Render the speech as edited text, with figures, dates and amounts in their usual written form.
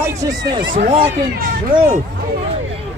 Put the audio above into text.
Righteousness, walk in truth.